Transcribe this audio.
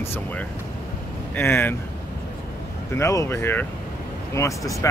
Somewhere. And Danelle over here wants to stop.